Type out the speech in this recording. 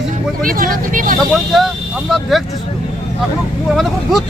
বলেছি, তা বলছে আমরা দেখছি শুধু, এখনো আমাদের কোনো গুরুত্ব।